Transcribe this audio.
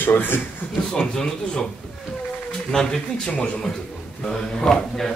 Шоці. Ну, сонце, ну ти що? Нам піти чи можемо тут?